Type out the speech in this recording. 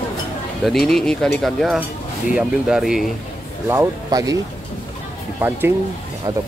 Dan ini ikan-ikannya diambil dari laut pagi, dipancing atau.